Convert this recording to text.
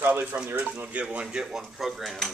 Probably from the original Give One Get One program.